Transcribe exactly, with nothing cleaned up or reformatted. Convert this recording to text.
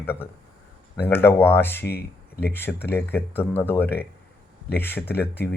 നിങ്ങളുടെ വാശി ലക്ഷ്യത്തിലേക്ക് എത്തുന്നത് വരെ, ലക്ഷ്യത്തിലെത്തി.